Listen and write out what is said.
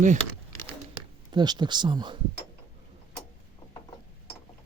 Теж так само.